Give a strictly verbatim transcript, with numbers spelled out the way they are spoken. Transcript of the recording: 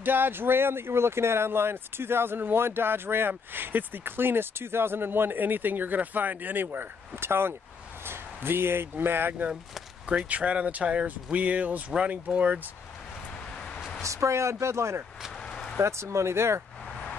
Dodge Ram that you were looking at online. It's a two thousand one Dodge Ram. It's the cleanest two thousand one anything you're gonna find anywhere. I'm telling you. V eight Magnum, great tread on the tires, wheels, running boards, spray on bed liner. That's some money there.